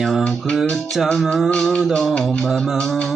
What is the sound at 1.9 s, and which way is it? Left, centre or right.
Music, centre.